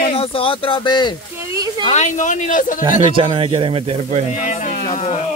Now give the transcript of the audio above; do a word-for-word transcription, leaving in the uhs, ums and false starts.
Nosotros, ve. ¿Qué dicen? Ay, no, ni nosotros. Las bichas no se quieren meter, pues.